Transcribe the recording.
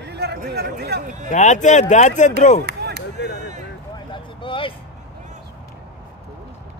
That's it, bro.